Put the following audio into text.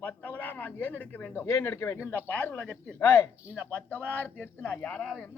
10 அவதாரம் நான் ஏன் எடுக்க வேண்டும்? ஏன் எடுக்க வேண்டும்? இந்த பார் உலகத்தில் இந்த 10 அவதாரத்தை எடுத்து நான் யாராவது என்ன